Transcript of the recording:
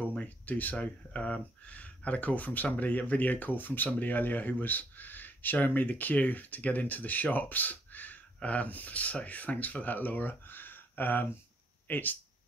Call me, do so. Had a call from somebody, a video call from somebody earlier who was showing me the queue to get into the shops. So thanks for that, Laura. It's